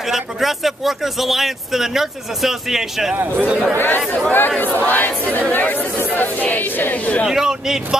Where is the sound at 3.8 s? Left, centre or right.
Left.